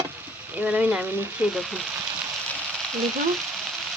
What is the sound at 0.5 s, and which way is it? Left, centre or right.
A woman's voice, centre.